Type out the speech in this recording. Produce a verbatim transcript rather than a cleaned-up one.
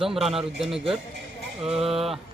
राहणार उद्यानगर. अ,